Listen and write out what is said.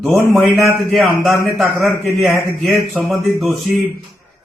2 महिन्यात जे आमदारने तक्रार केली आहे की जे संबंधित दोषी.